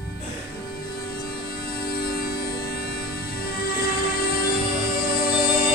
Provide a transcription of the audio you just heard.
(no speech)